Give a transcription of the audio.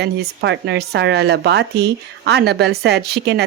And his partner Sarah Lahbati, Annabelle said she cannot